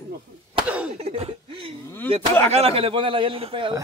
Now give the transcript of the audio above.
De tantas ganas que le pone la hiel y le pega.